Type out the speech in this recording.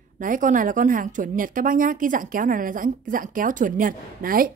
Đấy, con này là con hàng chuẩn Nhật các bác nhá. Cái dạng kéo này là dạng kéo chuẩn Nhật. Đấy.